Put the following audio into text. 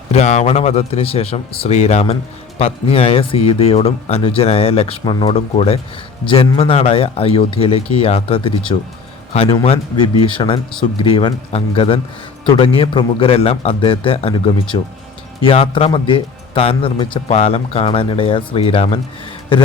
രാവണവധത്തിന് ശേഷം ശ്രീരാമൻ പത്നിയായ സീതയോടും അനുജനായ ലക്ഷ്മണനോടും കൂടെ ജന്മനാടായ അയോധ്യയിലേക്ക് യാത്ര തിരിച്ചു. ഹനുമാൻ, വിഭീഷണൻ, സുഗ്രീവൻ, അംഗദൻ തുടങ്ങിയ പ്രമുഖരെല്ലാം അദ്ദേഹത്തെ അനുഗമിച്ചു. യാത്രാമധ്യേ താൻ നിർമ്മിച്ച പാലം കാണാനിടയായ ശ്രീരാമൻ.